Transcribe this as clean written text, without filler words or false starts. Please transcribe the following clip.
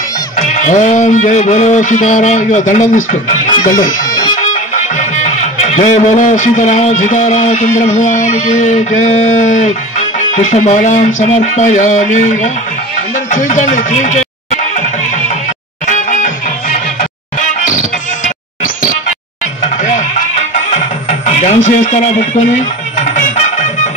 ఓం జై బోలో సీతారామ. ఇగో దండం తీసుకో, దండం. జై బోలో సీతారామ సీతారామచంద్ర భగవానికి జై. పుష్పమాలాం సమర్పయామి. అందరూ చూపించండి, చూపించండి. డాన్స్ చేస్తారా పట్టుకొని?